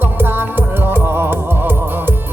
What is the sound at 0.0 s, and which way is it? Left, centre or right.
Music, right.